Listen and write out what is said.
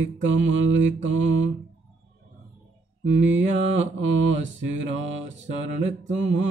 कमल का लिया आसरा शरण।